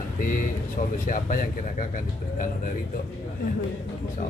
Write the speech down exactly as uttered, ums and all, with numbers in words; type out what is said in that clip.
Nanti solusi apa yang kira-kira akan diberikan oleh Ridho. Ya, insya.